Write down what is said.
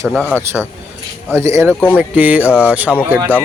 না, আচ্ছা, এই যে এরকম একটি শামুকের দাম।